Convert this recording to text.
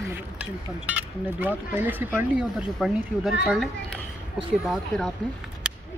हमने दुआ तो पहले से पढ़ ली है, उधर जो पढ़नी थी उधर ही पढ़ लें। उसके बाद फिर आपने।